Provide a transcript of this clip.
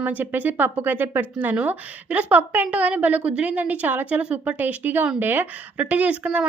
అని చెప్పేసి పప్పుకైతే పెడుతున్నాను. ఈరోజు పప్పు ఏంటో కానీ భలే కుదిరిందండి. చాలా చాలా సూపర్ టేస్టీగా ఉండే. రొట్టె చేసుకుందాం.